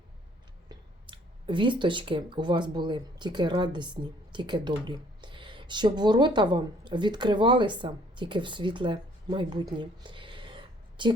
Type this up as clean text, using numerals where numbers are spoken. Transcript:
Вісточки у вас були тільки радісні, тільки добрі. Щоб ворота вам відкривалися тільки в світле майбутнє.